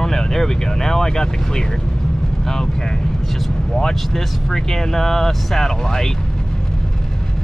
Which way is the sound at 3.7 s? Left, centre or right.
Centre.